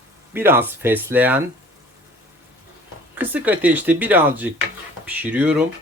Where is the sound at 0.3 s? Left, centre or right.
Centre.